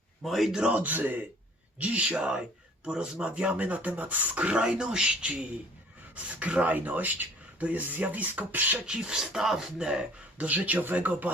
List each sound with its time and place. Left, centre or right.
0.3 s speech: centre
0.7 s speech: right
8.9 s speech: centre
10.4 s speech: right